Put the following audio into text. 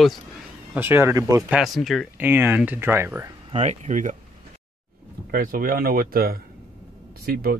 I'll show you how to do both passenger and driver. All right, here we go. All right, so we all know what the seatbelt